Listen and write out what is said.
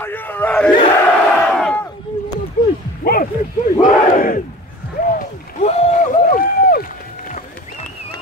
Are you ready? Yeah! 1, 2, 3.